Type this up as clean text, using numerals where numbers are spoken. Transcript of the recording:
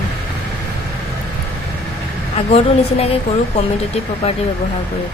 আগৰটো নিচিনাকৈ কৰোঁ, কমিউটেটিভ প্ৰপাৰ্টি ব্যৱহাৰ কৰি।